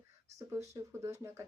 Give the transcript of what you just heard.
Вступивши в художню академію.